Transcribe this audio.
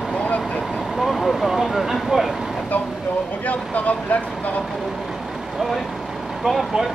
Encore là peut-être. Encore un poil. Attends, regarde l'axe par rapport au mur. Ah ouais. Encore un poil.